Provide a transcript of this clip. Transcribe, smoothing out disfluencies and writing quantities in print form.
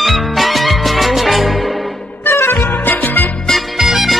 (no speech)